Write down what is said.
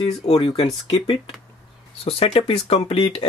Or you can skip it. So setup is complete.